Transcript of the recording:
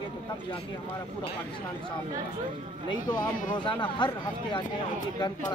तो तब जाके हमारा पूरा पाकिस्तान साफ होगा, नहीं तो हम रोज़ाना हर हफ्ते आते हैं और ये गंद पड़ा।